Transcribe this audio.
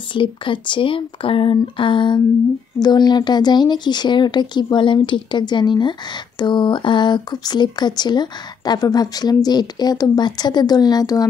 Slip খাচ্ছে, কারণ দোলনাটা জানি না কিসের, ওটা কি বলে আমি ঠিকঠাক জানি না। তো খুব স্লিপ খাচ্ছিলো। তারপর ভাবছিলাম যে এটা তো বাচ্চাদের দোলনা, তো।